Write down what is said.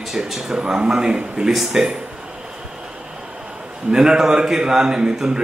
చర్చకు రమ్మని పిలిస్తే నిన్నటి వరకు రాని మిథున్.